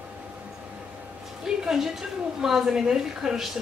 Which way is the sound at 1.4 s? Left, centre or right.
Centre.